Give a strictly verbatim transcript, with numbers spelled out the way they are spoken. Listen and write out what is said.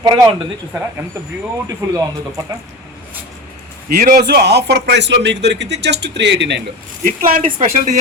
Super గా ఉంటుంది. చూసారా ఎంత బ్యూటిఫుల్ గా ఉందో దుపట్టా. ఈ రోజు ఆఫర్ ప్రైస్ లో మీకు దొరికింది just three eighty nine. ఇట్లాంటి స్పెషల్ డిజైన్.